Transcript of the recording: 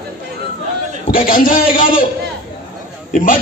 ఒక గంజాయే కాదు, ఈ.